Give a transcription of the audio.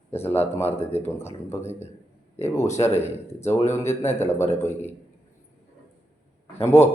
कसं लात मारते ते पण खालून बघाय का. ते बी हुशार आहे, ते जवळ येऊन देत नाही त्याला बऱ्यापैकी. शंभो.